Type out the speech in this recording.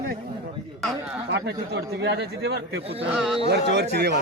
पाटाची थोडती व्याजाची दे बरं ते पुत्र. वरची वरची.